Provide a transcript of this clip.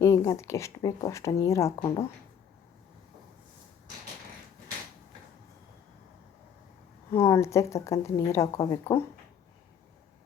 ಈಗ ಅದಕ್ಕೆ ಎಷ್ಟು ಬೇಕೋ ಅಷ್ಟು ನೀರು ಹಾಕ್ಕೊಂಡು ಅಳತೆಗೆ ತಕ್ಕಂತೆ ನೀರು ಹಾಕ್ಕೋಬೇಕು.